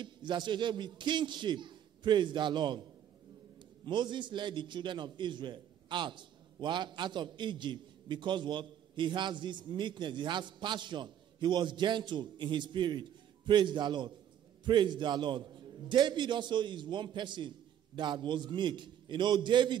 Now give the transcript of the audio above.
Is associated with kingship. Praise the Lord. Moses led the children of Israel out, out of Egypt, because what? He has this meekness, he has passion. He was gentle in his spirit. Praise the Lord. Praise the Lord. David also is one person that was meek. You know, David